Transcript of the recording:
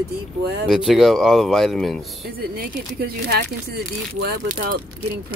Deep web. They took out all the vitamins. Is it naked because you hacked into the deep web without getting permission?